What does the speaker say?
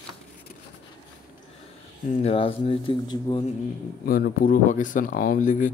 রাজনৈতিক জীবন পূর্ব পাকিস্তান আওয়ামী লীগে।